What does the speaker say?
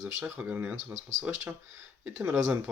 Ze wszechogarniającą nas masowością i tym razem.